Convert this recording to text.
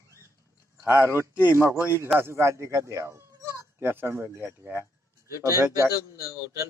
खा रोटी मको सासू का दिखा दे आओ स्टेशन में लेट गया। जो टाइम पे तो होटल।